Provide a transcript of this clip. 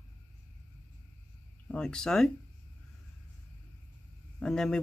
Like so. And then we